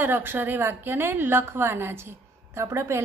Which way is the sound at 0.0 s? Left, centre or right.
Right.